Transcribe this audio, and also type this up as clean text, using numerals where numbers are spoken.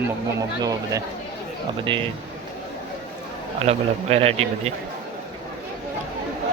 મગ બમગ જોવો બધા, આ બધી અલગ અલગ વેરાયટી બધી.